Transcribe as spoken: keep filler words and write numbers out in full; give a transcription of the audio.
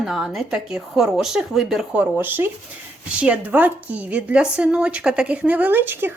Банани таких хороших, вибір хороший. Ще два ківі для синочка, таких невеличких.